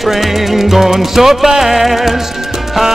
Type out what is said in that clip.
Train going so fast.